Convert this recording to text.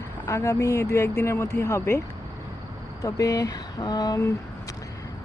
আগামী দু একদিনের মধ্যেই হবে। তবে।